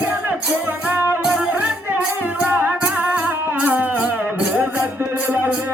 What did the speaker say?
ಕೋನ. ಭೇದ ತಿಳಿಲಲ್ಲಿ.